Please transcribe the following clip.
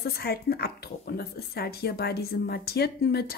Das ist halt ein Abdruck und das ist halt hier bei diesem mattierten Metall.